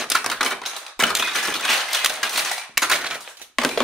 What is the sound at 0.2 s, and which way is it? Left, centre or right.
Typewriter, centre.